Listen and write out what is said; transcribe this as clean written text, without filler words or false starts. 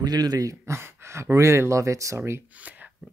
Really, really love it, sorry.